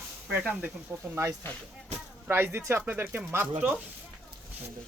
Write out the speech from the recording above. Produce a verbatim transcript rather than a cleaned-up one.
Pattern দেখুন কত nice থাকবে। প্রাইস দিচ্ছে আপনাদেরকে মাত্র।